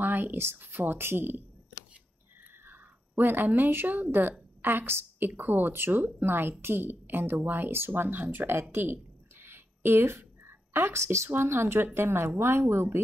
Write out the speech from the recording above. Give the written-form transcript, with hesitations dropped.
Y is 40. When I measure the x equal to 90 and the y is 180. If x is 100, then my y will be